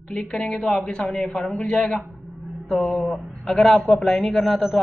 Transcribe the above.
Click करेंगे तो आपके सामने ये फार्म खुल जाएगा। तो अगर आपको अप्लाई नहीं करना आता तो।